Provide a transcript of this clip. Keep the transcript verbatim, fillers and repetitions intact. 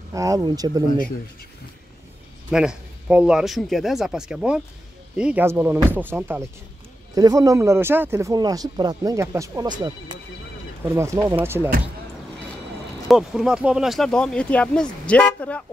Ha, buncha bilinmaydi. Mana pollari shumkada, zapaska bor. И gaz ballonimiz to'qson talik. Telefon nomerlari o'sha, telefonlashib, brat bilan gaplashib olasizlar. Hurmatli obunachilar. Xo'p, hurmatli obunachilar, davom etyapmiz. Gentra.